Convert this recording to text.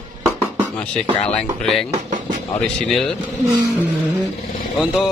Masih kaleng breng orisinil. Untuk